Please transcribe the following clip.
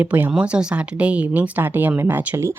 అయిపోయాము. So Saturday evening start అయ్యాము మేము యాక్చువల్లీ.